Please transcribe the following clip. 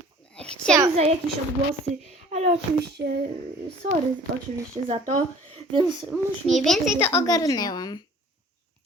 Sorry za jakieś odgłosy, ale oczywiście, sorry oczywiście za to, więc musimy Mniej więcej to ogarnęłam.